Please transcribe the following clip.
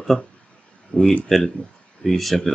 نقطة وتالت نقطة بالشكل ده.